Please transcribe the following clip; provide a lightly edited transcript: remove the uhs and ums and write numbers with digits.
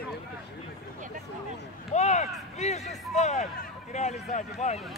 Макс, ближе стань! Потеряли сзади, Ваня.